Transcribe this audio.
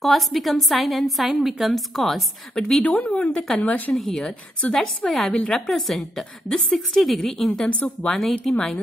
Cos becomes sine and sine becomes cos, but we don't want the conversion here. So that's why I will represent this 60 degree in terms of 180 minus